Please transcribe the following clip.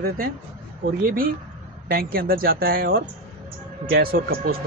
देते हैं और ये भी टैंक के अंदर जाता है और गैस और कंपोस्ट।